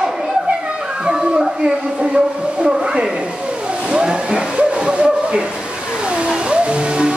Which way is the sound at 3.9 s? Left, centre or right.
Right.